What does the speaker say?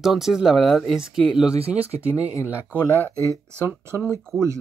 Entonces la verdad es que los diseños que tiene en la cola son muy cool.